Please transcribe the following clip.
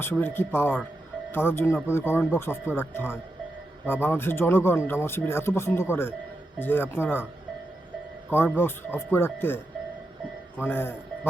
শিবিরের কী পাওয়ার, তাদের জন্য আপনাদের comment box of করে রাখতে হয়, বা বাংলাদেশের জনগণ জামাত শিবির এত পছন্দ করে যে আপনারা comment box of করে রাখতে মানে।